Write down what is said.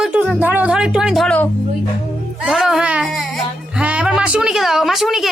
একটু ধরো ধরো, একটুখানি ধরো ধরো। হ্যাঁ হ্যাঁ, এবার মাসিমণিকে দাও, মাসিমণিকে।